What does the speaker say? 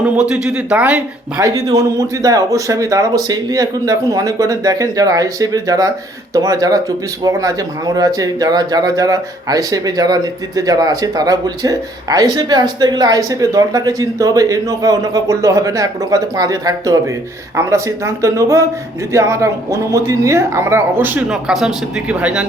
অনুমতি যদি দেয়, ভাই যদি অনুমতি দেয়, অবশ্যই আমি দাঁড়াবো। সেই নিয়ে এখন এখন অনেক অনেক দেখেন যারা আইএসএফের যারা তোমার যারা 24 পরগনা আছে, ভাঙড়ে আছে, যারা যারা যারা আইএসএফে যারা নেতৃত্বে যারা আছে, তারা বলছে আইএসএফে আসতে গেলে আইএসএফের দলটাকে চিনতে হবে, এই নৌকা ও নৌকা করলে হবে না, এক নৌকাতে পা দিয়ে থাকতে হবে। আমরা সিদ্ধান্ত নেব, যদি আমরা অনুমতি নিয়ে আমরা অবশ্যই কাসেম সিদ্দিকী ভাইজান।